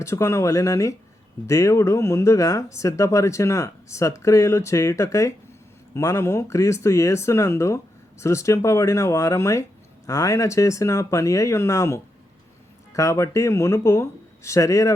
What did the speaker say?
నడుచుకొనవలెనని దేవుడు ముందుగా సిద్ధపరిచిన సత్క్రియలు చేయుటకై మనము క్రీస్తు యేసునందు సృష్టింపబడిన వారమై ఆయన చేసిన పని అయి ఉన్నాము. కాబట్టి మునుపు శరీర.